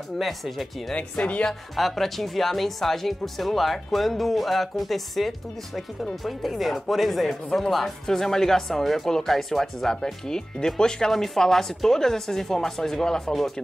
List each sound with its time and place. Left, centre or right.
0.2 s speech: centre
0.9 s speech: left
1.8 s speech: centre